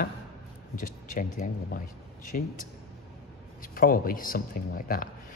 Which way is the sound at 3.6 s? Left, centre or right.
Left.